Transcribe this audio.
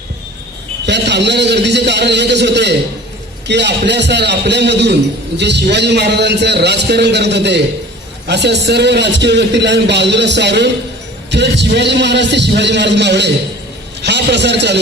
या थांबणाऱ्या गर्दीचे कारण एकच होते की आपल्यामधून जे शिवाजी महाराजांचं राजकारण करत होते, अशा सर्व राजकीय व्यक्तींना आम्ही बाजूला सारून थेट शिवाजी महाराज ते शिवाजी महाराज मावळे हा प्रसार चालू.